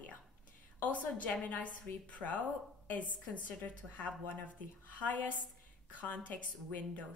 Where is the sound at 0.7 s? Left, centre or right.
Left.